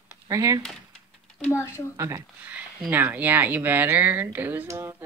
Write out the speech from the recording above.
Right here? Marshall. Okay. Now, yeah, you better do something.